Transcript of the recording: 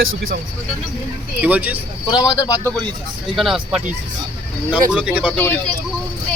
সুখী সংসার। কি বলছিস? তোরা আমাদের বাধ্য করিয়েছিস, এইখানে পাঠিয়েছিস। নামগুলো কে কে বাধ্য করিয়েছিস?